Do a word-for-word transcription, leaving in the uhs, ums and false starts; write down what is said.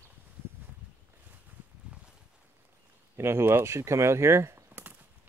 You know who else should come out here?